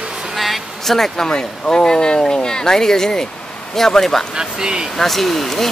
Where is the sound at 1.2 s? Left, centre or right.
Left.